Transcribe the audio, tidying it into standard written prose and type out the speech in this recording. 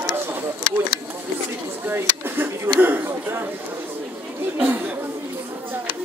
Потім усы пускай вперед.